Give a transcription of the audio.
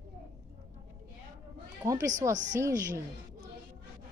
Compre sua Singer.